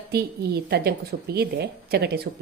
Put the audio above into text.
ಈ ತಜಂಕು ಸೊಪ್ಪಿಗೆ ಇದೆ, ಚಗಟೆ ಸೊಪ್ಪು.